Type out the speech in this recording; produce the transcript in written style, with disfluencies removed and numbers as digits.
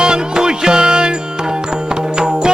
ಅಂಕುಶ.